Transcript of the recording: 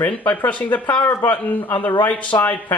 By pressing the power button on the right side panel.